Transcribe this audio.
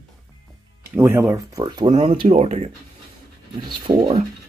We have our first winner on the $2 ticket. This is 4.